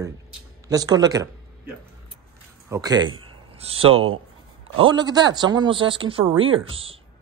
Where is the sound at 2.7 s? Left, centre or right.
Centre.